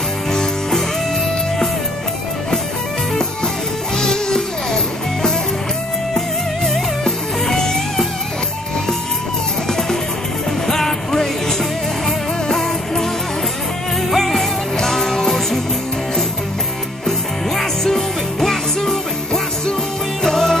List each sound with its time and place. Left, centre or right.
0.3 s music: centre
4.0 s music: centre
6.1 s music: centre
9.7 s music: centre
14.1 s music: centre
17.6 s music: centre